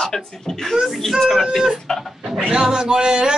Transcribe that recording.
次行ってもらっていいですか？いや、まあこれね。